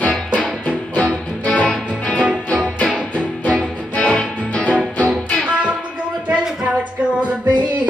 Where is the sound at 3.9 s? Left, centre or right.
Left.